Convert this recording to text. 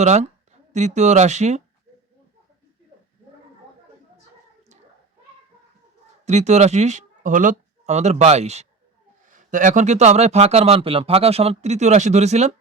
সুতরাং তৃতীয় রাশি হলো আমাদের 22। তো এখন কিন্তু আমরা এই ফাঁকার মান পেলাম, ফাঁকা সমান তৃতীয় রাশি ধরেছিলাম।